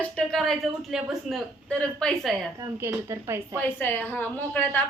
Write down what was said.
कष्ट करायचं उठल्यापासनं तरच पैसा या. काम केलं तर पैसा. पैसा या. हा, मोकळ्यात.